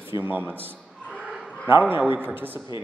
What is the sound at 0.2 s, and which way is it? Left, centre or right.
Speech, right.